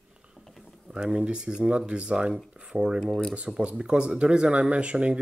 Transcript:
I mean, this is not designed for removing the supports, because the reason I'm mentioning